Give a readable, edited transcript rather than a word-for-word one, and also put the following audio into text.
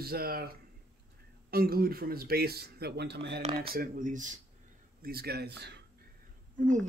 Unglued from his base. That one time I had an accident with these guys. Remove